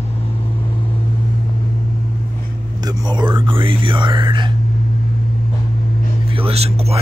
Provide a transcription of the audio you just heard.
The Moore Graveyard. If you listen quietly.